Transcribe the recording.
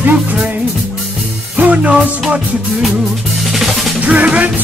Ukraine, who knows what to do? Driven.